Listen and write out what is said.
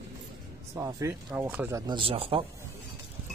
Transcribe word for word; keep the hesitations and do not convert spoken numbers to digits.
صافي ها هو خرج عندنا الجهة أخرى.